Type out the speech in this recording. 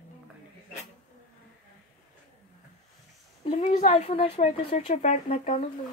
Let me use the iPhone X where I can search up McDonald's.